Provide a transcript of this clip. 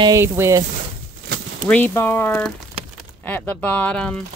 Made with rebar at the bottom.